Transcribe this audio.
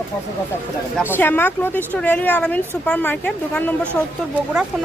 Shyama cloth store, railway Alamin super market, দোকান নম্বর 70, Bogura. Phone.